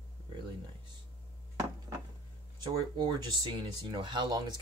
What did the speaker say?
Really nice. So what we're just seeing is, you know, how long it's